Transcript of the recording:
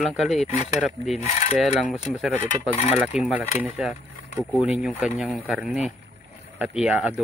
Lang kaliit, masarap din. Kaya lang mas masarap ito pag malaking malaki na siya. Kukunin yung kanyang karne at iaado.